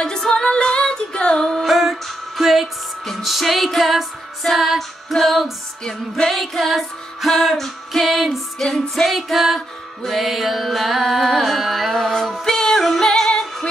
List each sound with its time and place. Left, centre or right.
0.0 s female singing: centre
1.7 s music: centre
5.9 s music: centre
8.6 s music: centre
9.0 s music: centre
12.1 s music: centre